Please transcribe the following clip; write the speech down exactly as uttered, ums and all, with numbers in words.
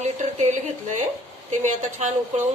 Litre तेल घेतलंय, ते मी आता छान उकळवून.